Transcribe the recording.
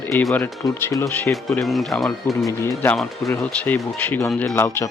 এইবারের ট্যুর ছিল শেরপুর এবং জামালপুর মিলিয়ে। জামালপুরের হচ্ছে এই বকশীগঞ্জের লাউচা।